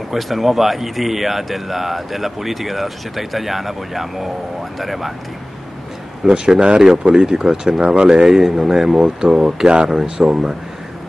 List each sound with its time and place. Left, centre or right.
0.1 s a man's voice: centre
6.3 s speech: centre
7.2 s speech: centre